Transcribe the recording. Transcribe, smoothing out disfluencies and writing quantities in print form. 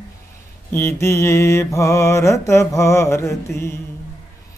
ఇది ఏ భారత భారతి.